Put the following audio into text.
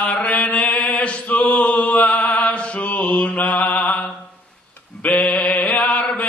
Estuasuna behar.